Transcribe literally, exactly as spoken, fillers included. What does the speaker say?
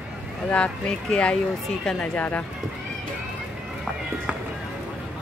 रात में के आई ओ सी का नज़ारा।